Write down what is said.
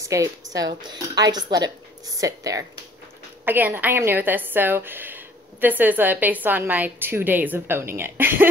Scape, so I just let it sit there. Again, I am new at this, so this is based on my 2 days of owning it.